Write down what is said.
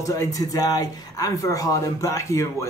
And today, I'm Farhad, I'm back here with